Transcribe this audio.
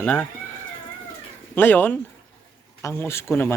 Na. Ngayon, ang hose ko naman.